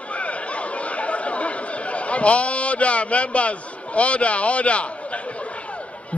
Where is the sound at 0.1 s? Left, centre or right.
Left.